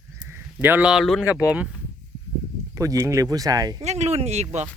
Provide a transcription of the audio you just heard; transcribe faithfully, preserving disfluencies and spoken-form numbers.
เดี๋ยวรอลุ้นครับผม ผู้หญิงหรือผู้ชาย ยังรุ่นอีกบ่